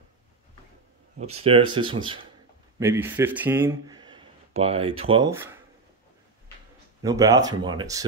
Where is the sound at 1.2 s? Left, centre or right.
Right.